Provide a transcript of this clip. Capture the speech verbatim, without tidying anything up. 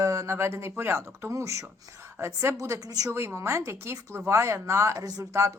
Наведений порядок, тому що це буде ключовий момент, який впливає на результат.